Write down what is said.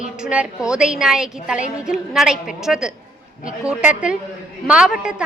பயிற்றுனர் கோதை நாயகி தலைமையில் நடைபெற்றது. இக்கூட்டத்தில் மாவட்ட